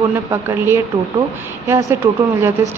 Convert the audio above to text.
ने पकड़ लिया टोटो, यहाँ से टोटो मिल जाते हैं।